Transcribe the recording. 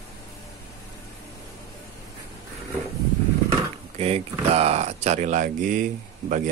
Oke, kita cari lagi bagian.